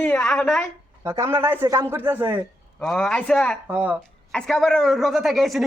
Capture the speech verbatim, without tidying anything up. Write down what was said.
আহ নাই। কামলা আইছে, কাম করতেছে। ও আইসা। হ্যাঁ। আজকে আবার রোজা থেকে আইছে।